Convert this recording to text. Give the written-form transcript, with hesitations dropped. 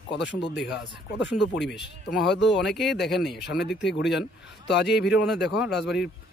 কত সুন্দর দেখা আছে, কত সুন্দর পরিবেশ। তোমরা হয়তো অনেকেই দেখেননি, সামনের দিক থেকে ঘুরে যান। তো আজ এই ভিডিওর মধ্যে দেখো রাজবাড়ির।